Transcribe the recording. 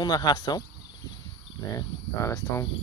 Na ração, né? Então elas estão